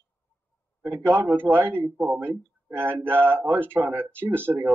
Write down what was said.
And God was waiting for me, and I was trying to, she was sitting on.